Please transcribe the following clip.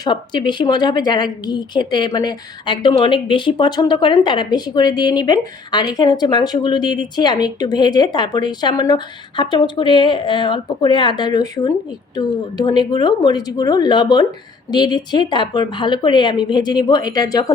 সবচেয়ে বেশি মজা হবে। যারা ঘি খেতে মানে একদম অনেক বেশি পছন্দ করেন তারা বেশি করে দিয়ে নেবেন। আর এখানে হচ্ছে মাংসগুলো দিয়ে দিচ্ছি আমি একটু ভেজে, তারপরে সামান্য হাফ চামচ করে অল্প করে আদা রসুন, একটু ধনে গুঁড়ো, মরিচ গুঁড়ো, লবণ দিয়ে দিচ্ছি। তারপর ভালো করে আমি ভেজে নিব। এটা যখন